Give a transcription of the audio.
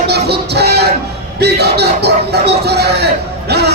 খুঁজছেন বিগত 15 বছরে।